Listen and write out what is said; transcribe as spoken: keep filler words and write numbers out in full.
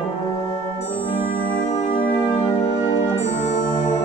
(no speech)